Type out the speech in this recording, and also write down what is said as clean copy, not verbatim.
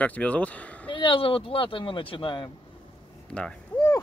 Как тебя зовут? Меня зовут Влад, и мы начинаем. Давай.